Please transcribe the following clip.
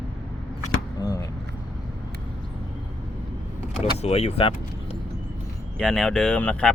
รถสวยอยู่ครับ ยาแนวเดิมนะครับ